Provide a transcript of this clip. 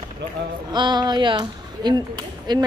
Yeah, in my.